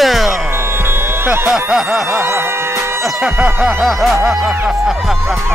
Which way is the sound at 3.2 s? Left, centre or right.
Centre.